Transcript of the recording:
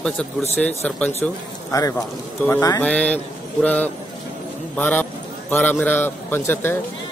पंचायत गुड़ से सरपंच हूँ। अरे वाह। तो मैं पूरा 12 मेरा पंचायत है।